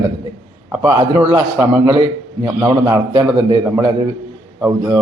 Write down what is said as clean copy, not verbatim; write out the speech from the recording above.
അപ്പോൾ അതിനുള്ള ശ്രമങ്ങൾ നമ്മൾ നടത്തേണ്ടതുണ്ട്. നമ്മളത്.